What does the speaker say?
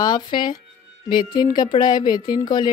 साफ़ है, बेहतरीन कपड़ा है, बेहतरीन क्वालिटी।